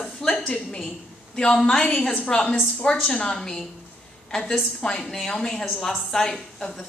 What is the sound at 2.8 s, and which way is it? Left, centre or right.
A woman's voice, centre.